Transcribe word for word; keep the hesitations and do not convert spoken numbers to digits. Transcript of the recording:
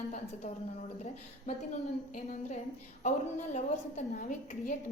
ಅಂತ ಅನ್ಸುತ್ತೆ ಅವ್ರನ್ನ ನೋಡಿದ್ರೆ. ಮತ್ತು ಇನ್ನೊಂದು ಏನಂದರೆ, ಅವ್ರನ್ನ ಲವರ್ಸ್ ಅಂತ ನಾವೇ ಕ್ರಿಯೇಟ್.